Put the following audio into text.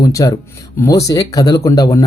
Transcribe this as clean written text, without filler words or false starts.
ఉంచారు. మోసే కదలకుండా ఉన్నాడు.